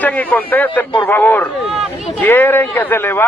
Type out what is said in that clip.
Y contesten, por favor. ¿Quieren que se le